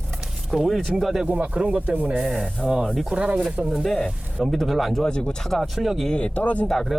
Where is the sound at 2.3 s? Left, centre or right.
Centre.